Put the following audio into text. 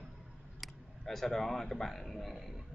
Và sau đó các bạn.